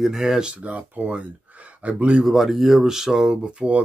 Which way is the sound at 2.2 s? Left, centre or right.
Centre.